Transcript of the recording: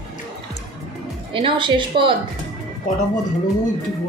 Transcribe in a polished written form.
এনাও শেষ পদ। কটা পদ হলো গো একটু?